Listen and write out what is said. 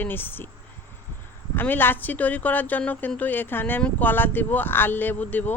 নিচ্ছি। আমি লাচ্ছি তৈরি করার জন্য কিন্তু এখানে আমি কলা দিব আর লেবু দিব।